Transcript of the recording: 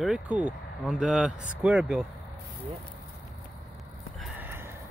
Very cool on the square bill. Yep.